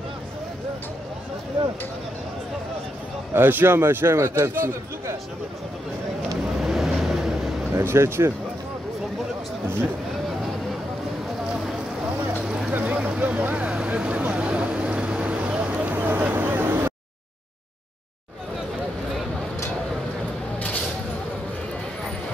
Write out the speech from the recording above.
Eşya meşya me tev çû. Eşya çi?